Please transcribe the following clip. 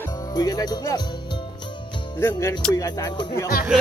คุยกันได้ทุกเรื่อง เรื่องเงินคุยกับอาจารย์คนเดียว